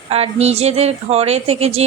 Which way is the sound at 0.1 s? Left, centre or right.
Right.